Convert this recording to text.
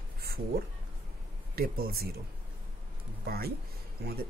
4000 by আমাদের।